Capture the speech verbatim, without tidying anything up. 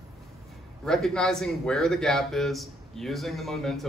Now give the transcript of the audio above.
Recognizing where the gap is, using the momentum.